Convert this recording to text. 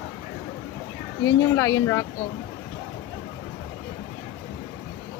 Yun yung Lion Rock, oh.